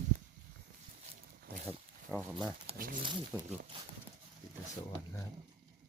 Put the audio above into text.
นะครับเอาเข้ามาเอ้ยเพิ่งดู ปิดสวรรค์นะครับ